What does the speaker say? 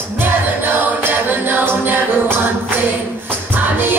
Never know, never know, never one thing. I'm the